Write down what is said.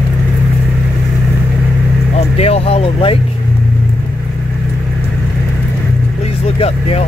On Dale Hollow Lake. Please look up Dale